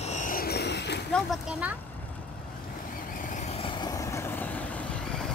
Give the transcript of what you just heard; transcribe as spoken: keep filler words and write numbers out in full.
Lobat ka na?